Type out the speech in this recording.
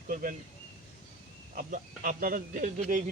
করবেন। আপনারা যদি এই।